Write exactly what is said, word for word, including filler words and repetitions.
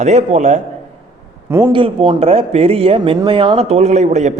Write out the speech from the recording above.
அதே போல மூங்கில் போன்ற பெரிய மென்மையான தோள்களை உடைய.